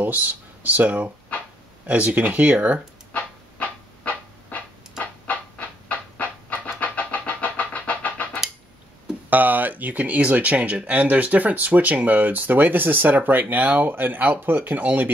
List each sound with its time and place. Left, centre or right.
0.0 s speech: right
3.1 s a sound: left
5.2 s train: left
9.3 s speech: right